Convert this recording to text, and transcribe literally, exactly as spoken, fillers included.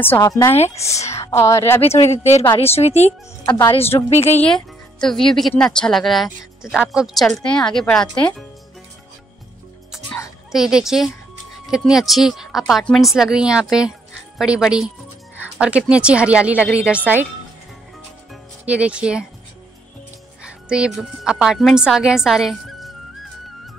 सुहावना है। और अभी थोड़ी देर बारिश हुई थी, अब बारिश रुक भी गई है, तो व्यू भी कितना अच्छा लग रहा है। तो आपको अब चलते हैं, आगे बढ़ाते हैं। तो ये देखिए कितनी अच्छी अपार्टमेंट्स लग रही हैं यहाँ पे, बड़ी बड़ी, और कितनी अच्छी हरियाली लग रही है इधर साइड। ये देखिए, तो ये अपार्टमेंट्स आ गए हैं सारे।